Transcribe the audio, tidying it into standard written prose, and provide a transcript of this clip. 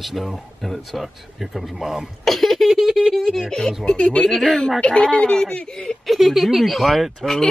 Snow, and it sucks. Here comes Mom. Here comes Mom. What did you do in my car? Would you be quiet, Toad?